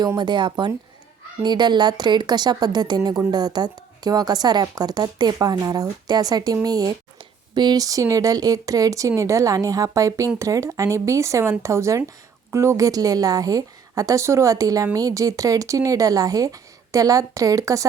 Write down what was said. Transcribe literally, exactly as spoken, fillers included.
व्हिडिओमध्ये आपण निडलला थ्रेड कशा पद्धतीने गुंडळतात किंवा कसा रॅप करतात ते पाहणार आहोत. त्यासाठी मी एक बीड्सची निडल, एक थ्रेडची निडल आणि हा पायपिंग थ्रेड आणि बी सेवन थाउजंड ग्लू घेतलेला आहे. आता सुरुवातीला मी जी थ्रेडची निडल आहे त्याला थ्रेड कसा